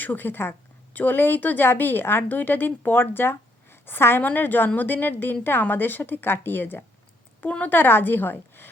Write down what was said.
সুখে থাক। চলেই তো যাবি, আর দুইটা দিন পর যা। সাইমনের জন্মদিনের দিনটা আমাদের সাথে কাটিয়ে যা। পূর্ণতা রাজি হয়।